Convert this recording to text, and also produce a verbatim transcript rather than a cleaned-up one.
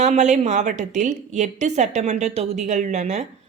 திருவண்ணாமலை மாவட்டத்தில் எட்டு சட்டமன்ற தொகுதிகள் உள்ளன.